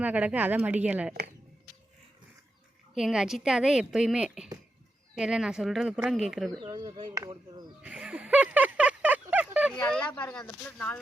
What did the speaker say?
கிடக்கு, அதை மடிக்கலை. எங்கள் அஜித்தா தான் எப்பயுமே வேலை நான் சொல்கிறது பூரா கேட்குறது. நீ நல்லா பாருங்க, அந்த பிள்ளை 4.